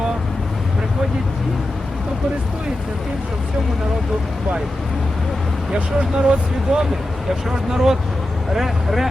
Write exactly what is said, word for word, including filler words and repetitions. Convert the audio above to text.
Приходять ті, хто користується тим, що всьому народу байдуже. Якщо ж народ свідомий, якщо ж народ ре, ре,